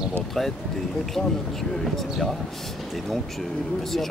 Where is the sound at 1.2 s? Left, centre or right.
Centre.